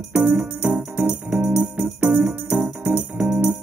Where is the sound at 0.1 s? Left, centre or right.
Right.